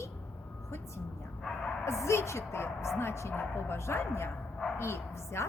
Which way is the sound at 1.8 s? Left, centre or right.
Left.